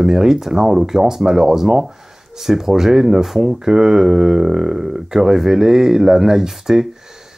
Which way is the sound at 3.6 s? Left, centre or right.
Centre.